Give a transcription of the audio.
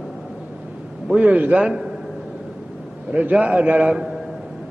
Bu yüzden rica ederim.